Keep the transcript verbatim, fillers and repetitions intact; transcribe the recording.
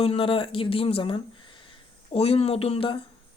Oyunlara girdiğim zaman oyun modunda.